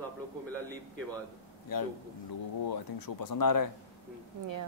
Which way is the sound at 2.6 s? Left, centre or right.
Left.